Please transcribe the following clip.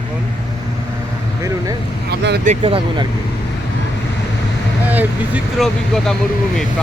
এখন বেলুনে আপনারা দেখতে থাকুন আর কি। বিচিত্র অভিজ্ঞতা মরুভূমির।